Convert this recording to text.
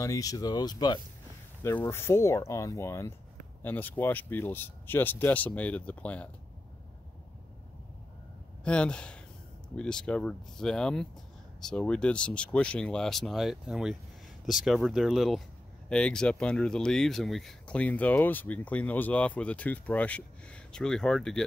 On each of those, but there were four on one, and the squash beetles just decimated the plant. And we discovered them. So we did some squishing last night, and we discovered their little eggs up under the leaves, and we cleaned those. We can clean those off with a toothbrush. It's really hard to get